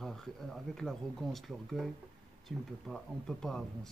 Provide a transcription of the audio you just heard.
Avec l'arrogance, l'orgueil, tu ne peux pas, on ne peut pas avancer.